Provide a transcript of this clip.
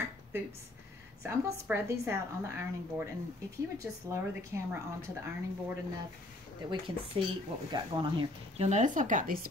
Oops. So I'm going to spread these out on the ironing board, and if you would just lower the camera onto the ironing board enough that we can see what we've got going on here. You'll notice I've got these